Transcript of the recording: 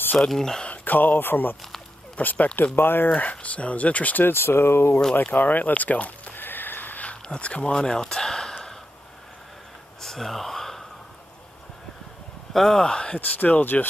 Sudden call from a prospective buyer, sounds interested, so we're like, all right, let's go. Let's come on out. So, it's still just